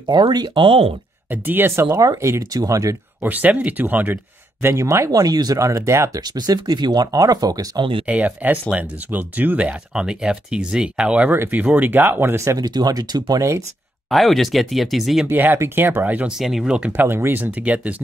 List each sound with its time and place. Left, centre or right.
0.0 s speech: right
1.3 s speech: right
2.5 s speech: right
3.2 s speech: right
5.2 s speech: right
6.2 s speech: right
8.1 s speech: centre
11.3 s speech: right
12.5 s speech: right
14.1 s speech: centre
15.2 s speech: right
16.3 s speech: centre
16.9 s speech: right